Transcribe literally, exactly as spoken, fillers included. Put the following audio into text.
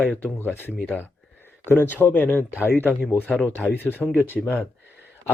였던 것 같습니다. 그는 처음에는 다윗 왕의 모사로 다윗을 섬겼지만.